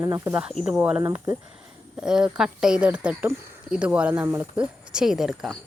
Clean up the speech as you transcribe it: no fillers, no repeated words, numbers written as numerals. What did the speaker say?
നമുക്ക് ഇതുപോലെ നമുക്ക് കട്ട് ചെയ്തെടുത്തിട്ടും ഇതുപോലെ നമ്മൾക്ക് ചെയ്തെടുക്കാം.